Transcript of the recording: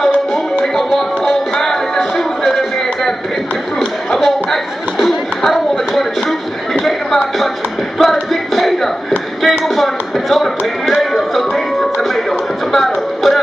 Take a walk 4 mile in the shoes of the man that picked the fruit. I won't ask the school, I don't want to join the troops. He came to my country, brought a dictator, gave him money and told him pay me later. So taste the tomato, tomato, whatever.